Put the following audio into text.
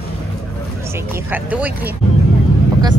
Всякие хот-доги. Пока.